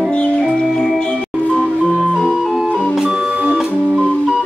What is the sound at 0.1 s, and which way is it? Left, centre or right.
Music, left.